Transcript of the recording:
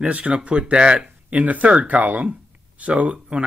And it's going to put that in the third column. So when